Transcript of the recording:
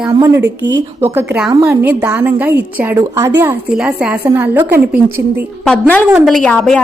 బ్రాహ్మణుడికి ఒక గ్రామాన్ని దానంగా ఇచ్చాడు. అదే ఆ శిలా శాసనాల్లో కనిపించింది. 1456